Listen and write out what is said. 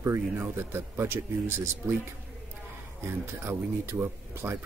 You know that the budget news is bleak, and we need to apply.